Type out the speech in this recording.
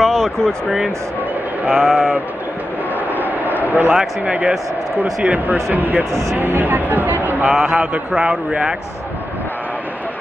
All a cool experience. Relaxing, I guess. It's cool to see it in person. You get to see how the crowd reacts.